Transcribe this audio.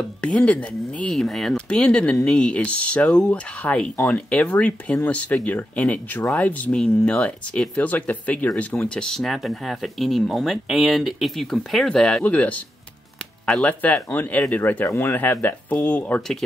Bend in the knee, man. Bend in the knee is so tight on every pinless figure, and it drives me nuts. It feels like the figure is going to snap in half at any moment. And if you compare that, look at this. I left that unedited right there. I wanted to have that full articulation.